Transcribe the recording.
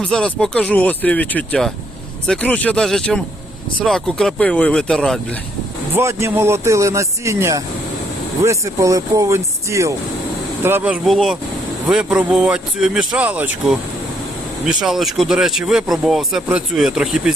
Зараз покажу гострі відчуття. Це круче навіть, ніж сраку крапивою витирати, блядь. 2 дні молотили насіння, висипали повен стіл. Треба ж було випробувати цю мішалочку. Мішалочку, до речі, випробував, все працює, трохи пізніше.